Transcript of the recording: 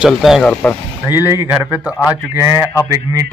चलते हैं घर पर। दही लेके घर पे तो आ चुके हैं। अब एक मीटिंग।